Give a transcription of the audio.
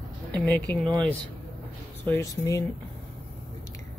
Making noise, so it's mean.